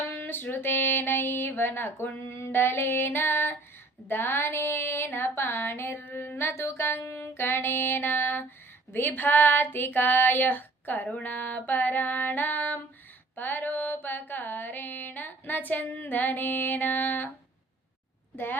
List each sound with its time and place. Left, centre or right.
0.1 s female singing: left
0.5 s music: left
13.3 s mantra: left